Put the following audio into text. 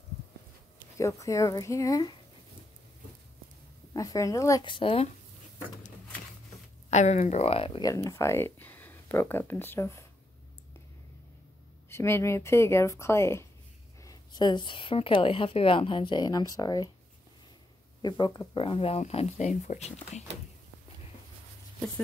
Go clear over here. My friend Alexa. I remember why we got in a fight, broke up and stuff. She made me a pig out of clay. It says, from Kelly, happy Valentine's Day, and I'm sorry. We broke up around Valentine's Day, unfortunately. This